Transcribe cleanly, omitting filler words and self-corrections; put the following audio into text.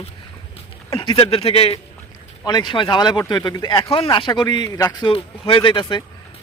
টিচারদের থেকে অনেক সময় ঝামেলায় পড়তে হতো, কিন্তু এখন আশা করি রাকসু হয়ে যাইতেছে।